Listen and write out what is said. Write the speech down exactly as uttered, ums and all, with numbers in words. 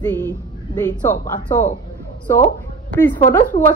the the top at all. So please, for those people.